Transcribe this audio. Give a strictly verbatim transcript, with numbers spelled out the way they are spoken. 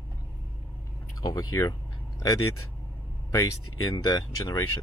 Over here, edit, paste in the generation.